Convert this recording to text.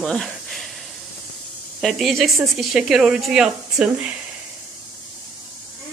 Ya diyeceksiniz ki şeker orucu yaptın.